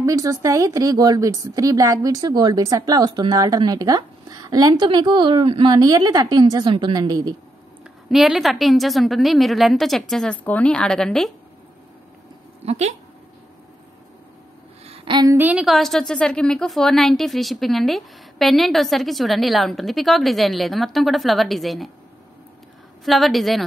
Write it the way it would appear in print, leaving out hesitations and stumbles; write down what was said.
Beads వస్తాయి, 3 gold beads, 3 black beads, gold beads అట్లా వస్తుంది ఆల్టర్నేట్గా. లెంత్ మీకు నియర్లీ 30 ఇంచెస్ ఉంటుందండి. ఇది నియర్లీ 30 ఇంచెస్ ఉంటుంది. మీరు లెంత్ చెక్ చేసేసుకొని అడగండి. ఓకే, అండ్ దీని కాస్ట్ వచ్చేసరికి మీకు 490 ఫ్రీ షిప్పింగ్ అండి. పెండెంట్ వచ్చేసరికి చూడండి ఇలా ఉంటుంది. పికాక్ డిజైన్ లేదు, మొత్తం కూడా ఫ్లవర్ డిజైనే, ఫ్లవర్ డిజైన్.